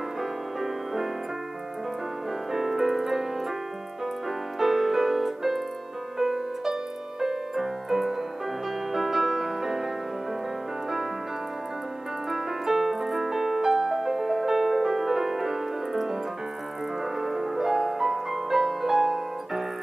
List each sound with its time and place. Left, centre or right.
0.2 s music: centre
2.5 s music: centre
4.6 s music: centre
12.3 s piano: centre
17.0 s music: centre